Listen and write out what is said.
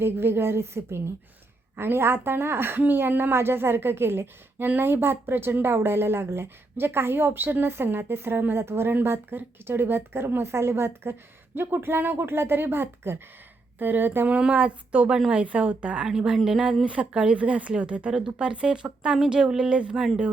वेगवेगळ्या रेसिपीनी. आणि आता ना मी यांना माझ्यासारखं केले, यांनाही भात प्रचंड आवडायला लागला आहे. म्हणजे काही ऑप्शन नसेल ना, ते सरळ म्हणतात वरण भात कर, खिचडी भात कर, मसाले भात कर, म्हणजे कुठला ना कुठला तरी भात कर. तर त्यामुळं मग आज तो बनवायचा होता. आणि भांडे ना आज मी सकाळीच घासले होते, तर दुपारचे फक्त आम्ही जेवलेलेच भांडे.